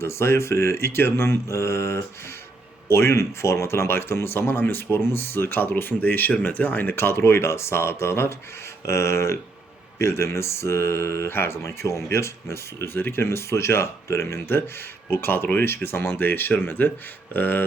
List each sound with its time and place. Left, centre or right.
0.0 s speech: left